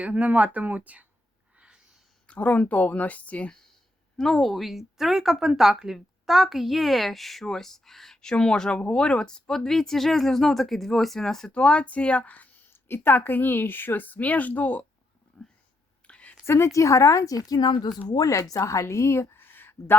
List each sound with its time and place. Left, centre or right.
0.0 s speech: right
1.5 s a sound: centre
2.2 s speech: left
4.2 s speech: centre
11.5 s speech: left
12.7 s a woman's voice: left
15.4 s a sound: left
16.5 s a woman's voice: left
18.3 s a woman's voice: left